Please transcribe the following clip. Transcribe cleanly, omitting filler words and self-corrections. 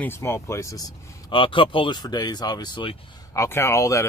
Small places. Cup holders for days, obviously. I'll count all that.